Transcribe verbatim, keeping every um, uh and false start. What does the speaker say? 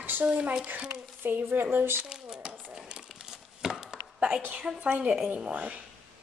Actually, my current favorite lotion, where is it? But I can't find it anymore.